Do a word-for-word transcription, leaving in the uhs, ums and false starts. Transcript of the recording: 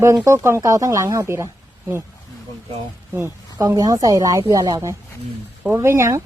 เบิ่งโต๊ะกองเก่าทั้งหลังเฮาติล่ะ นี่ คนเก่า นี่กองที่เฮาใส่หลายเทื่อแล้วไง อืม โอ้เป็นหยัง